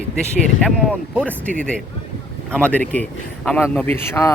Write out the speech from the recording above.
দেশের এমন পরিস্থিতিতে আমাদেরকে আমার নবীর শান।